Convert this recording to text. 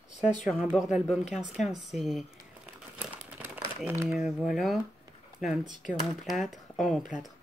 Ça, sur un bord d'album 15-15, c'est... Et voilà. Là, un petit cœur en plâtre. Oh, en plâtre.